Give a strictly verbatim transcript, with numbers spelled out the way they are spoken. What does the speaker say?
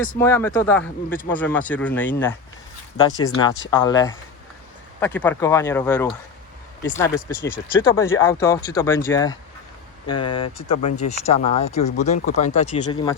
Jest moja metoda, być może macie różne inne, dajcie znać, ale takie parkowanie roweru jest najbezpieczniejsze. Czy to będzie auto, czy to będzie, e, czy to będzie ściana jakiegoś budynku. Pamiętajcie, jeżeli macie